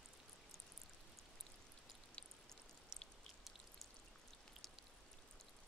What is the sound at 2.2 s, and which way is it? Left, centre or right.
Raindrop, centre.